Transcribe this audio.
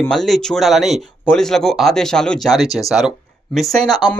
మళ్లీ చూడాలని పోలీసులకు ఆదేశాలు జారీ చేశారు. మిస్ అయిన అమ్మాయి.